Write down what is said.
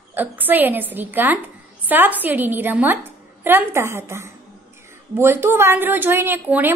અક્ષય અને શ્રીકાંત સાપ સીડીની રમત રમતા હતા. બોલતું વાંદરો જોઈને કોણે